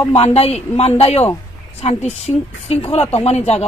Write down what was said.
Mandai o shanti shrinkhola tongmani jaga.